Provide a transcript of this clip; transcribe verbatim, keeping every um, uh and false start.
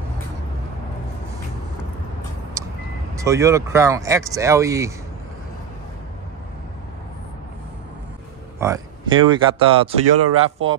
Toyota Crown X L E. All right, here we got the Toyota RAV four.